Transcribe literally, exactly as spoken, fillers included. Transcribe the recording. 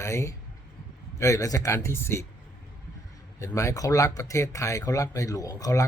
เอ้ยรัชกาลที่สิบ เห็นไหมเขารักประเทศไทยเขารักในหลวงเขารัก